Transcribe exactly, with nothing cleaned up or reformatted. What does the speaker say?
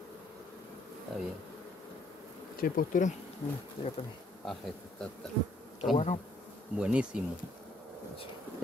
Está bien. ¿Qué postura? Mm, fíjate. Ah, este está, está, está bueno. Buenísimo.